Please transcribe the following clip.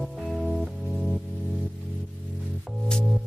(no speech)